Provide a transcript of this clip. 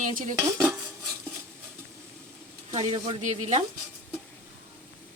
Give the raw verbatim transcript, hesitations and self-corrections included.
নিয়েছি দেখুন, হাঁড়ির ওপর দিয়ে দিলাম।